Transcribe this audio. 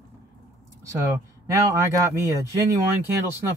So now I got me a genuine candle snuff.